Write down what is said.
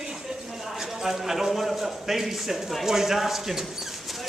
I don't want to babysit. The boy's asking.